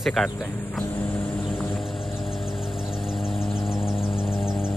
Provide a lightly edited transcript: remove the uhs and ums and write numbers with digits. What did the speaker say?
से काटते हैं।